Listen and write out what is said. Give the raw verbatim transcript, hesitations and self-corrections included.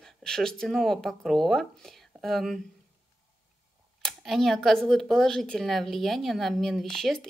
шерстяного покрова. Эм, они оказывают положительное влияние на обмен веществ.